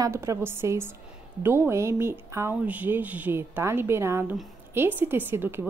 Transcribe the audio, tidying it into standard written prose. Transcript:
Para vocês do M ao GG, tá liberado. Esse tecido que